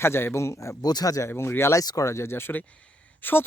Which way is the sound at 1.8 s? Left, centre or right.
Left.